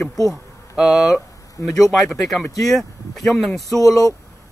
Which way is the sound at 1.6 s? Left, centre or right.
Left.